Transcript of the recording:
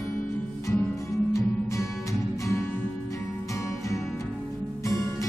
(no speech)